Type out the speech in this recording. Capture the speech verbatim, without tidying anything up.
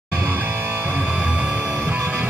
(no speech)